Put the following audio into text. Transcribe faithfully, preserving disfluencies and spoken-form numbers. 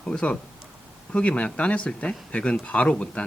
거기서 흑이 만약 따냈을 때 백은 바로 못 따.